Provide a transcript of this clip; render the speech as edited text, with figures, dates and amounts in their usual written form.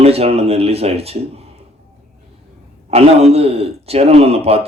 சரண் release ஆயிடுச்சு. அண்ணா வந்து சேரன் அண்ணனை பார்த்து.